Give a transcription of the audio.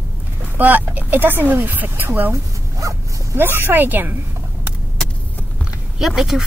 But it doesn't really fit too well. Let's try again. Yep, it can.